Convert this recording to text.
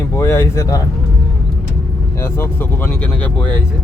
বৈ আহিছে তাৰ। এয়া চাওক, চকু পানী কেনেকৈ বৈ আহিছে।